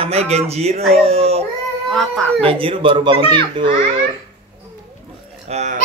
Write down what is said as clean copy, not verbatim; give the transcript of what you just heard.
Namanya Genjiro. Apa? Genjiro baru bangun tidur.